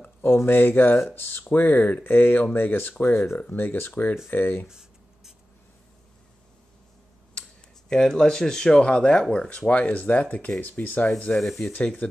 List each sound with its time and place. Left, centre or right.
0.0 s a sound: left
0.5 s speech: left
4.6 s a sound: centre
7.9 s speech: centre
9.7 s speech: left
11.3 s speech: centre
12.0 s speech: left